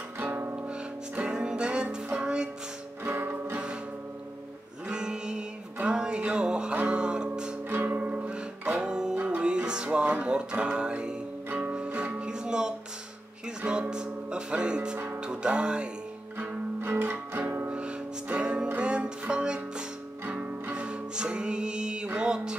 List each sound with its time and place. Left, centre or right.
0.2 s music: right
1.1 s music: centre
3.0 s music: right
4.8 s music: centre
7.7 s music: right
8.6 s music: centre
16.3 s music: right
17.4 s music: right
17.7 s music: right
20.7 s music: right